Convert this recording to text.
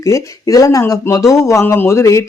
இதெல்லாம் நாங்கள் மொதல் வாங்கும் போது ரேட்.